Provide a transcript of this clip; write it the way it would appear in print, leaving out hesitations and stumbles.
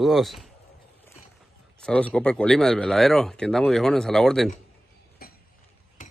Saludos. Saludos, compa Colima del Veladero. Aquí andamos, viejones, a la orden.